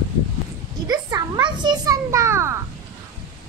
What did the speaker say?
இது summer season தான்.